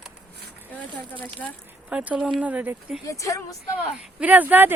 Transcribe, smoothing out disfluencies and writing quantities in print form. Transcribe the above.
Evet arkadaşlar. Pantolonuna da döktü. Yeter Mustafa. Biraz daha.